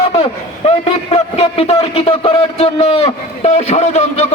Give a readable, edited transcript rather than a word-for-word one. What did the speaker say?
এই বিপ্লবকে বিতর্কিত করার জন্য তারা ষড়যন্ত্র।